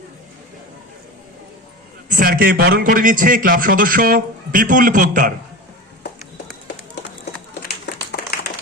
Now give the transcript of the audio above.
স্যারকে বরণ করে নিচ্ছে ক্লাব সদস্য বিপুল পোদ্দার।